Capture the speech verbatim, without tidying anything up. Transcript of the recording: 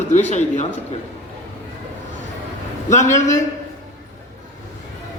ದ್ವೇಷ ಇದೆಯಾ ಅಂತ ಕೇಳಿ. ನಾನು ಹೇಳಿದೆ.